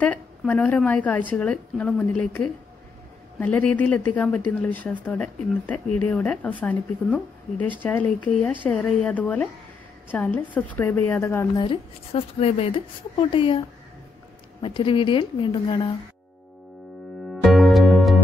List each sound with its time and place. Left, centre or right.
0.0 s a woman's voice: centre
14.6 s a woman's voice: centre
17.3 s music: centre